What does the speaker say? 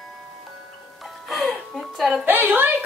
めっちゃ洗って。え、良い。